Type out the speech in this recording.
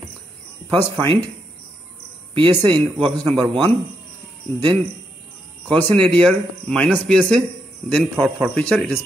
First find PSA in workpiece number 1, then calls in ADR minus PSA, then for forfeiture it is.